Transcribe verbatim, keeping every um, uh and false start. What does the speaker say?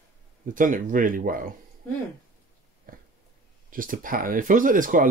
They've done it really well. Mm. Just a pattern. It feels like there's quite a